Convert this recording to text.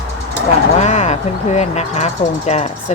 หวังว่าเพื่อนๆนะคะคงจะส